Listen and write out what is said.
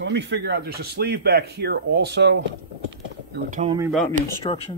Let me figure out, there's a sleeve back here also. They were telling me about in the instructions.